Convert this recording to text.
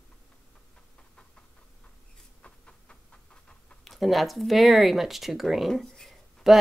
And that's very much too green.